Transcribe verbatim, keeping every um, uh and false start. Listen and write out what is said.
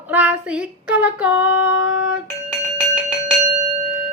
ราศีกรกฎ